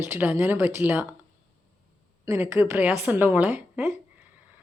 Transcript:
Belt ഇടാഞ്ഞാലും പറ്റില്ല. നിനക്ക് പ്രയാസമുണ്ടോ മോളെ? ഏ?